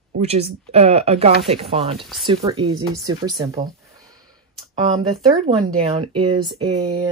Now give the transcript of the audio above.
which is a Gothic font. Super easy, super simple. The third one down is a